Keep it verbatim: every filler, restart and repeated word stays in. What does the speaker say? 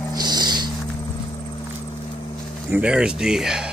And there's the